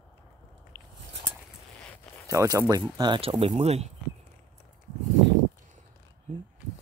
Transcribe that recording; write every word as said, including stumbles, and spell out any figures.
Chậu chậu bảy à, chậu bảy mươi.